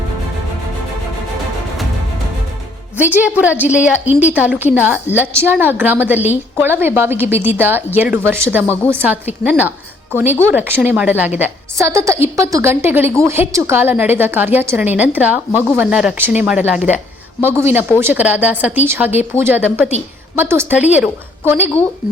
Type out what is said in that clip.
ವಿಜಯಪುರ ಜಿಲ್ಲೆಯ ಇಂಡಿ ತಾಲೂಕಿನ ಲಚ್ಯಾಣ ಗ್ರಾಮದಲ್ಲಿ ಕೊಳವೆ ಬಾವಿಗೆ ಬಿದ್ದಿದ್ದ 2 ವರ್ಷದ ಮಗು ಸಾತ್ವಿಕ್ನನ್ನ ಕೊನೆಗೂ ರಕ್ಷಣೆ ಮಾಡಲಾಗಿದೆ. ಸತತ 20 ಗಂಟೆಗಳಿಗೂ ಹೆಚ್ಚು ಕಾಲ ನಡೆದ ಕಾರ್ಯಾಚರಣೆ ನಂತರ ಮಗುವನ್ನ ರಕ್ಷಣೆ ಮಾಡಲಾಗಿದೆ. ಮಗುವಿನ ಪೋಷಕರಾದ ಸತೀಶ್ ಹಾಗೆ ಪೂಜಾ ದಂಪತಿ ಮತ್ತು ಸ್ಥಳೀಯರು ಕೊನೆಗೂ.